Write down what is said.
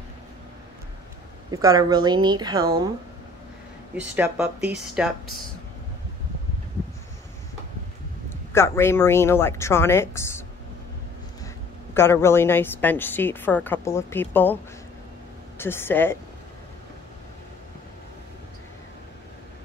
You've got a really neat helm. You step up these steps. You've got Raymarine electronics. You've got a really nice bench seat for a couple of people to sit.